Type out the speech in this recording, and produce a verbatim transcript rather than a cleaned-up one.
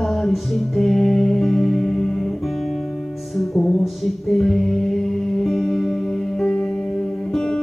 りして過ごして。